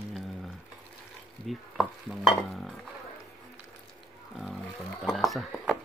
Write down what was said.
Beef at mga pampalasa.